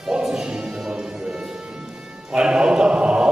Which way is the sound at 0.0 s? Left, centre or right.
Centre.